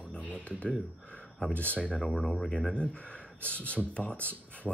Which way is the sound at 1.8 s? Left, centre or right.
Left.